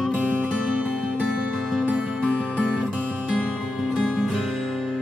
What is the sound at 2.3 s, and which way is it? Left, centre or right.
Music, left.